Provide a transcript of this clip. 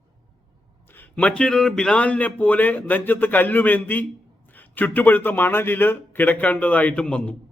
മറ്റു ചിലർ ബിലാലിനെ പോലെ നെഞ്ചത്ത് കല്ലുമേന്തി ചുട്ടുപഴുത്ത മണലിൽ കിടക്കേണ്ടതായിട്ടും വന്നു.